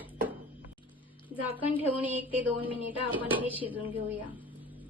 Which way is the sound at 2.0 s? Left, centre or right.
Centre.